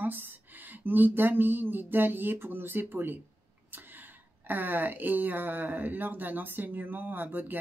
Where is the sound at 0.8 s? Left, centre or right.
Right.